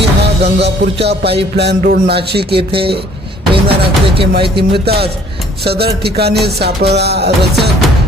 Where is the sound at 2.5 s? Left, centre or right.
Right.